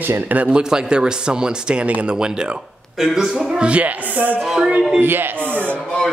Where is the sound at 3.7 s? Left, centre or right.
Right.